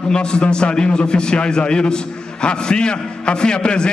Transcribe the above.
Nossos dançarinos oficiais Aíros, Rafinha, Rafinha, presente.